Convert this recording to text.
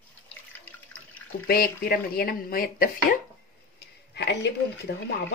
كوباية كبيرة مليانة من المية الدافيه. هقلبهم كده اهو مع بعض.